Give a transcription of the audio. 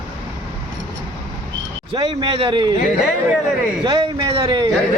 జై మేదరి, జై మేదరి, జై మేదరి.